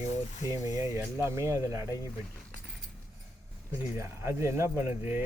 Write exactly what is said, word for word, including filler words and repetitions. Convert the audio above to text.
தீமையோ எல்லாமே அதில் அடங்கி போயிடுச்சு. புரியுதா? அது என்ன பண்ணுது?